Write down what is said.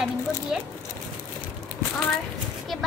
को दिए। और उसके बाद।